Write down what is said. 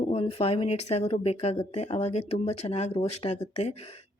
ಒಂದು 5 ಮಿನಿಟ್ಸ್ ಆದರೂ ಬೇಕಾಗುತ್ತೆ. ಅವಾಗೆ ತುಂಬ ಚೆನ್ನಾಗಿ ರೋಸ್ಟ್ ಆಗುತ್ತೆ.